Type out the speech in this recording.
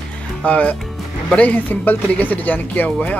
बड़े ही सिंपल तरीके से डिज़ाइन किया हुआ है।